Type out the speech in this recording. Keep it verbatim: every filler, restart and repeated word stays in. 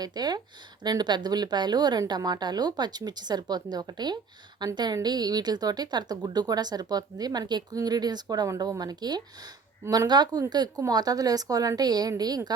అయితే రెండు పెద్ద ఉల్లిపాయలు, రెండు టమాటాలు, పచ్చిమిర్చి సరిపోతుంది ఒకటి, అంతేనండి. వీటితోటి తర్వాత గుడ్డు కూడా సరిపోతుంది. మనకి ఎక్కువ ఇంగ్రీడియంట్స్ కూడా ఉండవు. మనకి మునగాకు ఇంకా ఎక్కువ మోతాదులో వేసుకోవాలంటే వేయండి ఇంకా.